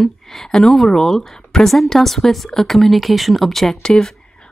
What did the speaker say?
And overall, present us with a communication objective.